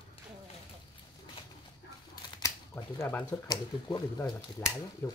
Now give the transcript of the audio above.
Còn chúng ta bán xuất khẩu cho Trung Quốc thì chúng ta phải làm sạch lá nhé. Yêu.